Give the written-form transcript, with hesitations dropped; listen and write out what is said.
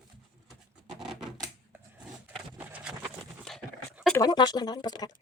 Ось відкриваємо наш легендарний просто пакет.